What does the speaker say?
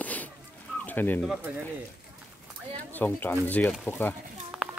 Thenin sawng tan ziat bawk a.